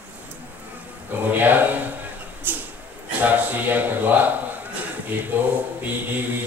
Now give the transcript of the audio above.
Kemudian saksi yang kedua itu Pidi.